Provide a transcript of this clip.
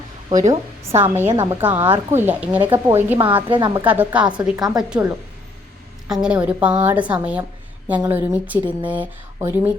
ഒരു സമയം നമുക്ക് ആർക്കും ഇല്ല. ഇങ്ങനെയൊക്കെ പോയെങ്കിൽ മാത്രമേ നമുക്കതൊക്കെ ആസ്വദിക്കാൻ പറ്റുള്ളൂ. അങ്ങനെ ഒരുപാട് സമയം ഞങ്ങൾ ഒരുമിച്ചിരുന്ന്.